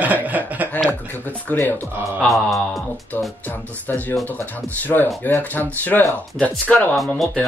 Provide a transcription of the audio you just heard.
早く曲作れよとか、もっとちゃんとスタジオとかちゃんとしろよ、予約ちゃんとしろよ。じゃあ力はあんま持って。